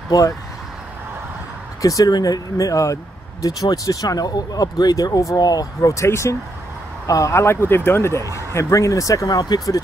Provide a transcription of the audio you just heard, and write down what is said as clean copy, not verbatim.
But considering that Detroit's just trying to upgrade their overall rotation, I like what they've done today. And bringing in a second round pick for